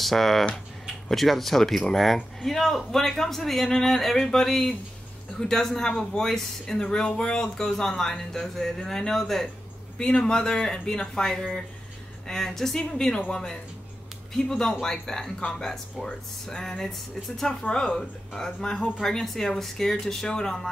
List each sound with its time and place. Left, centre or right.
0.0 s speech: centre
9.9 s speech: centre
12.9 s speech: left
13.3 s speech: centre